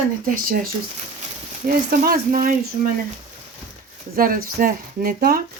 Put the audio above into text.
Не те ще щось. Я й сама знаю, що в мене зараз все не так.